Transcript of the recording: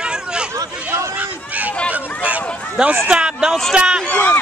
Don't stop, don't stop.